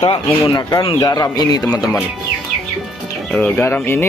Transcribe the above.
Kita menggunakan garam ini teman-teman. Garam ini.